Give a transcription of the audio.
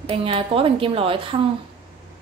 Bằng cối bằng kim loại thân.